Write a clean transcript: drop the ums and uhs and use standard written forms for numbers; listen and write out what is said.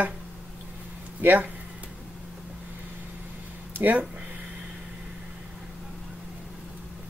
Yeah. Yeah.